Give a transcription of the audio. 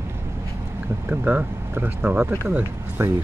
Как-то да, страшновато, когда стоишь.